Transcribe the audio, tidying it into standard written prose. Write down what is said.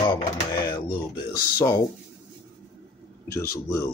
I'm gonna add a little bit of salt, just a little.